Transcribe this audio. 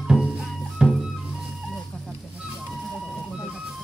ようかかってました。